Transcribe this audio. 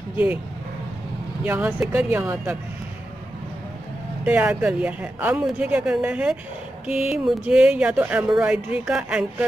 ये यहाँ से कर यहाँ तक तैयार कर लिया है। अब मुझे क्या करना है कि मुझे या तो एम्ब्रॉयडरी का एंकर।